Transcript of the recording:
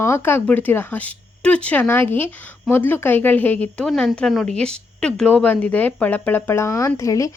ಆಗಿಬಿಡ್ತೀರ, ಅಷ್ಟು ಚೆನ್ನಾಗಿ. ಮೊದಲು ಕೈಗಳು ಹೇಗಿತ್ತು, ನಂತರ ನೋಡಿ ಎಷ್ಟು ಗ್ಲೋ ಬಂದಿದೆ, ಪಳ ಪಳ ಪಳ ಅಂತ ಹೇಳಿ.